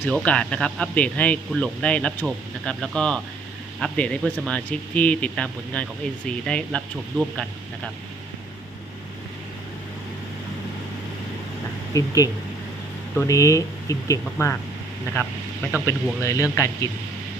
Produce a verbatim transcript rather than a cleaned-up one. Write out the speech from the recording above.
ถือโอกาสนะครับ อัปเดตให้คุณหลงได้รับชมนะครับ แล้วก็ อัปเดตให้เพื่อนสมาชิกที่ติดตามผลงานของ เอ็น ซี ได้รับชมร่วมกันนะครับ กินเก่ง ตัวนี้กินเก่งมากๆนะครับ ไม่ต้องเป็นห่วงเลยเรื่องการกิน